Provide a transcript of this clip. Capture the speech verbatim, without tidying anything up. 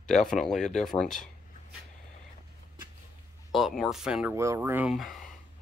Definitely a difference. A lot more fender well room.